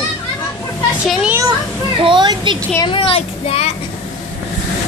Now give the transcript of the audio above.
Can you hold the camera like that?